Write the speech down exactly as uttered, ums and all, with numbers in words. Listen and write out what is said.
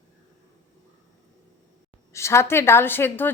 সাথে ডাল সেদ্ধ।